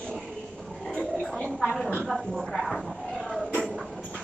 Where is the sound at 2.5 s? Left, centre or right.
Centre.